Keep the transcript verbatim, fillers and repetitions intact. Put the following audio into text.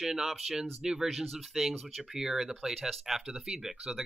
Options, new versions of things which appear in the playtest after the feedback. So they're